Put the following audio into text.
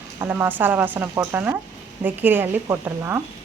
அந்த மசாலா வாசனை போட்டோன்னே இந்த கீரையை அள்ளி போட்டுடலாம்.